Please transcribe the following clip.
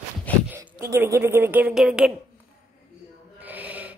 Get it, get it, get it, get it, get it, get it.